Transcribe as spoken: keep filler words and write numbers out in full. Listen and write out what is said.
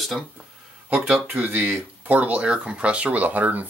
System hooked up to the portable air compressor with a hundred